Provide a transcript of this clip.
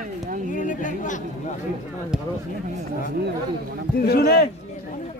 300 ne.